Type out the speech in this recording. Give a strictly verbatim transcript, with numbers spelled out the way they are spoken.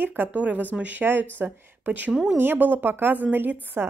Которые возмущаются, почему не было показано лица.